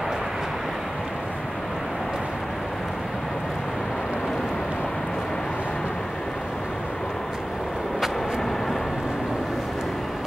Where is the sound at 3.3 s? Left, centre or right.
Centre.